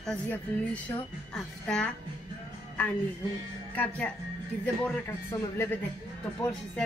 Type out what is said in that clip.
Θα σας διαφημίσω αυτά κάποια, επειδή δεν μπορώ να κρατηθώ, με βλέπετε το Porsche.